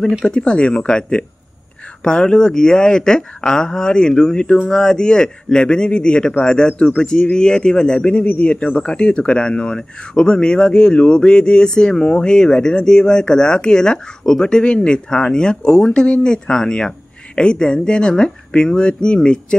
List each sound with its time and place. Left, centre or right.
0.2 s speech: centre